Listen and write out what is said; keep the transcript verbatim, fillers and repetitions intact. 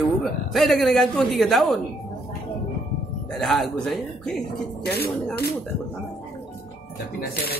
Saya dah kena gantung tiga tahun. Tak ada hal pun saya. Okey, kita carry on dengan UMNO, tak masalah. Tapi nasihat.